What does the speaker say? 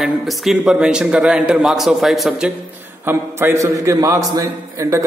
Screen पर mention कर रहा है enter marks of 5 subject. हम 5 सब्जेक्ट के मार्क्स में एंटर।